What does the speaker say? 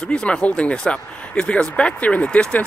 The reason I'm holding this up is because back there in the distance,